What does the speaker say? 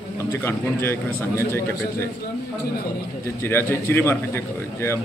आमचे काणकोणचे किंवा सांग्याचे, केपेंतले जे चिऱ्याचे चिरी मारपी जे.